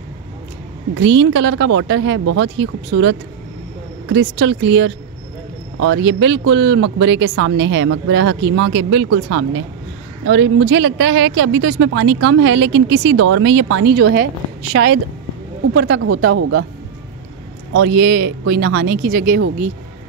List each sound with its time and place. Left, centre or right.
0.9 s speech: right
14.7 s speech: right
17.7 s speech: right